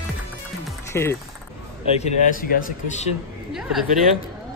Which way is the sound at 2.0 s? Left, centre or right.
Left.